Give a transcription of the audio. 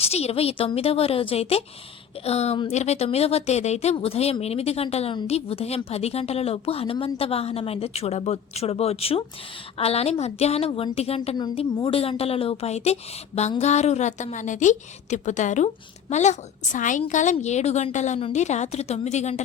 Next 29వ రోజు అయితే 29వ తేదీ అయితే ఉదయం 8 గంటల నుండి ఉదయం 10 గంటల లోపు హనుమంత వాహనం అనేది చూడవచ్చు. అలానే మధ్యాహ్నం 1 గంట నుండి 3 గంటల లోపు అయితే బంగారు రథం అనేది తిప్పుతారు. మళ్ళీ సాయంకాలం 7 గంటల నుండి రాత్రి 9 గంటల.